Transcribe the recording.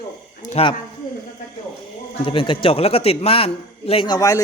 อันนี้ ครับ ทางขึ้นก็กระจก มันจะเป็นกระจกแล้วก็ติดม่านเล็งเอาไว้เลย